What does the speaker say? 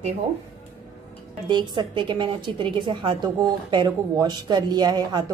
हो। देख सकते हैं कि मैंने अच्छी तरीके से हाथों को, पैरों को वॉश कर लिया है। हाथों।